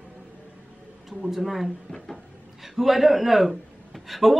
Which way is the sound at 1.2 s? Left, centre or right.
Centre.